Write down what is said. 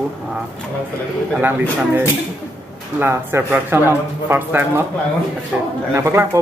Alangli sitame la Ser Production along first time lo. Nangpaklangpo.